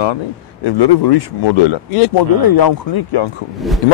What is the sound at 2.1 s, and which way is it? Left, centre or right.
Speech, left.